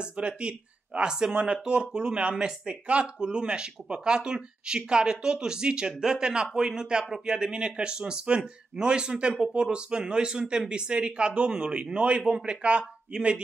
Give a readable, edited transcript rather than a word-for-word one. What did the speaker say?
Răzvrătit, asemănător cu lumea, amestecat cu lumea și cu păcatul și care totuși zice: dă-te înapoi, nu te apropia de mine căci sunt sfânt. Noi suntem poporul sfânt, noi suntem biserica Domnului, noi vom pleca imediat.